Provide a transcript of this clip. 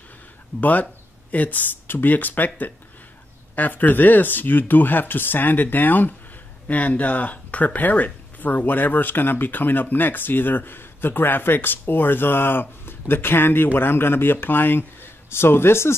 But it's to be expected. After this, you do have to sand it down and prepare it for whatever's going to be coming up next, either the graphics or the candy, what I'm going to be applying. So this is